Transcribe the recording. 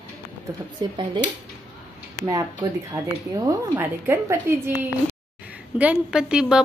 तो सबसे पहले मैं आपको दिखा देती हूँ हमारे गणपति जी। गणपति।